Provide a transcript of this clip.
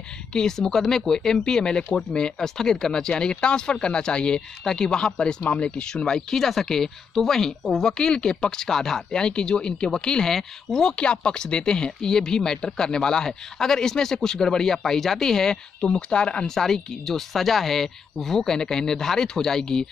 कि इस मुकदमे को MP MLA court में स्थगित करना चाहिए, यानी कि ट्रांसफ़र करना चाहिए, ताकि वहां पर इस मामले की सुनवाई की जा सके। तो वहीं वकील के पक्ष का आधार, यानी कि जो इनके वकील हैं वो क्या पक्ष देते हैं, ये भी मैटर करने वाला है। अगर इसमें से कुछ गड़बड़ियां पाई जाती है तो मुख्तार अंसारी की जो सज़ा है वो कहीं ना कहीं निर्धारित हो जाएगी।